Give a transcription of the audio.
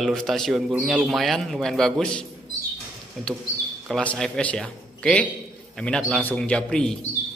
Jalur stasiun burungnya lumayan bagus untuk kelas AFS ya. Oke, yang minat langsung japri.